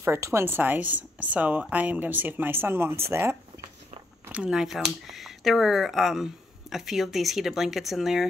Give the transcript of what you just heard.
For a twin size, so I am going to see if my son wants that. And I found there were a few of these heated blankets in there.